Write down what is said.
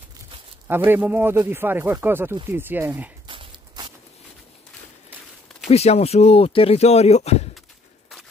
Avremo modo di fare qualcosa tutti insieme. Qui siamo su territorio.